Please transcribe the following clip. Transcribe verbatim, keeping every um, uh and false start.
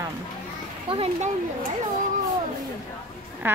Có hình tên lửa luôn.